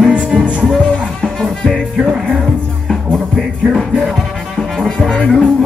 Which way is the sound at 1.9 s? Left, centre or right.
Centre.